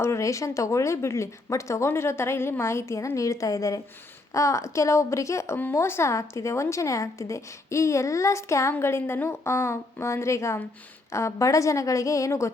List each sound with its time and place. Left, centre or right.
0.0 s a woman's voice: left